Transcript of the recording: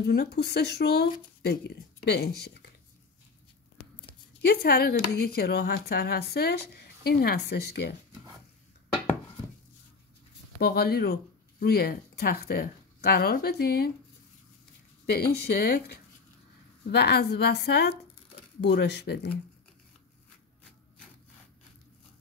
دونه پوستش رو بگیریم به این شکل. یه طریق دیگه که راحت تر هستش این هستش که باقالی رو روی تخته قرار بدیم به این شکل و از وسط برش بدیم.